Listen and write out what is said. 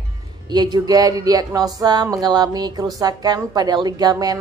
Ia juga didiagnosa mengalami kerusakan pada ligamen.